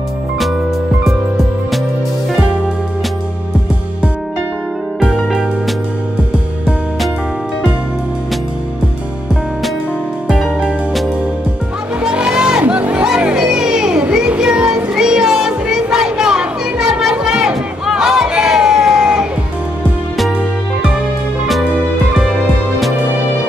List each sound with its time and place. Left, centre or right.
12.0 s music: centre
13.0 s music: centre
14.1 s a sound: centre